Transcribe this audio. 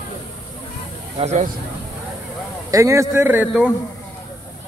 Gracias. En este reto.